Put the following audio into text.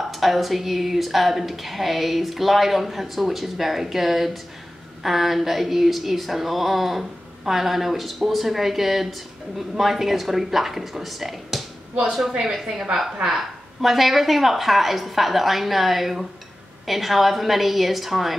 I also use Urban Decay's Glide On pencil, which is very good. And I use Yves Saint Laurent eyeliner, which is also very good. My thing is it's got to be black and it's got to stay. What's your favourite thing about Pat? My favourite thing about Pat is the fact that I know in however many years' time